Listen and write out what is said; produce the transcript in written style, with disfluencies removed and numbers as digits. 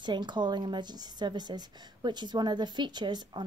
Saying calling emergency services, which is one of the features on.